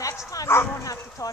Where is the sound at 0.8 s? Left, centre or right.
Left.